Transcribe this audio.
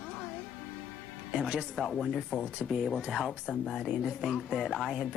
It just felt wonderful to be able to help somebody and to think that I had been.